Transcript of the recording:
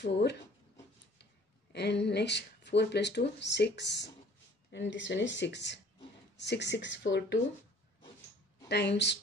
4, and next 4 plus 2 6, and this one is 6. 6 6 4 2 times.